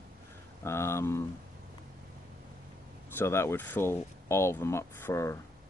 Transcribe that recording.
So that would fill all of them up for